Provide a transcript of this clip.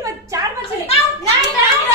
चार मछली।